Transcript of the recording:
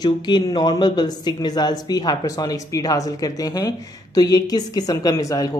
चूँकि normal ballistic missiles भी hypersonic speed हासिल करते हैं, तो ये किस किस्म का मिसाइल हो?